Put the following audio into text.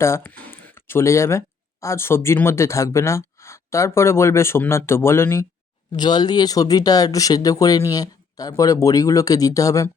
চলে যাবে, আর সবজির মধ্যে থাকবে না। তারপরে বলবে সোমনাথ তো বলোনি। জল দিয়ে সবজিটা একটু সেদ্ধ করে নিয়ে তারপরে বড়িগুলোকে দিতে হবে।